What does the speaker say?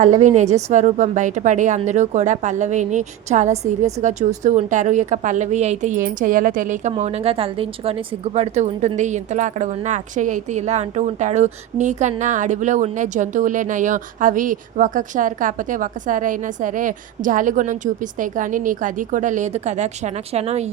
పల్లవి నిజస్వరూపం బయటపడి అందరూ కూడా పల్లవిని చాలా సీరియస్గా చూస్తూ ఉంటారు. ఇక పల్లవి అయితే ఏం చేయాలో తెలియక మౌనంగా తలదించుకొని సిగ్గుపడుతూ ఉంటుంది. ఇంతలో అక్కడ ఉన్న అక్షయ్ అయితే ఇలా అంటూ ఉంటాడు, నీకన్నా అడవిలో ఉండే జంతువులే నయం, అవి ఒక్కొక్కసారి కాకపోతే ఒక్కసారి అయినా సరే జాలి గుణం చూపిస్తాయి, కానీ నీకు అది కూడా లేదు కదా. క్షణ క్షణం.